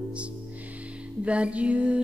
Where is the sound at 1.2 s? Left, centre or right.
Right.